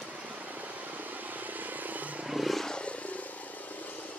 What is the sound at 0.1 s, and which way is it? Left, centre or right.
Vehicle, right.